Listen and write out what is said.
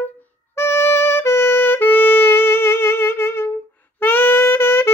(no speech)